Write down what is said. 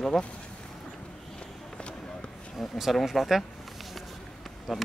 Baba? On s'allonge par terre?